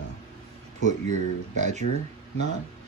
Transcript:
Put your badger knot.